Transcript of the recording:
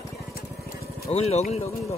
Ogunlo, ogunlo, ogunlo.